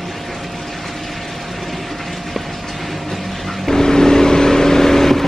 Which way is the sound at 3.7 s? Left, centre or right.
Centre.